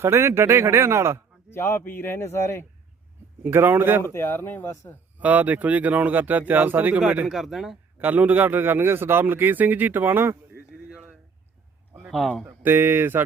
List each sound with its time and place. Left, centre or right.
0.0 s speech: right
1.5 s speech: left
3.5 s speech: right
4.0 s speech: left
5.2 s a man's voice: right
7.3 s speech: centre
7.9 s a man's voice: right
10.7 s a sound: centre
12.1 s speech: centre
12.5 s speech: right